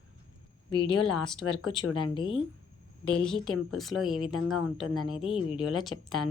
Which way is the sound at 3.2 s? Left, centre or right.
Centre.